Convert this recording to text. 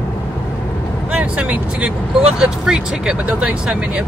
There were so many tickets. It was a free ticket, but there was only so many.